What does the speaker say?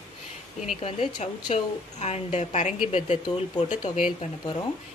இன்றைக்கி வந்து சவ் சவ் அண்ட் பரங்கி பெத்த தோல் போட்டு தொகையல் பண்ண போகிறோம்.